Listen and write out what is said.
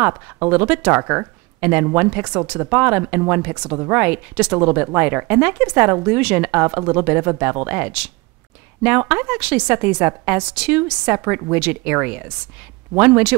A little bit darker, and then 1 pixel to the bottom and 1 pixel to the right, just a little bit lighter. And that gives that illusion of a little bit of a beveled edge. Now, I've actually set these up as two separate widget areas. One widget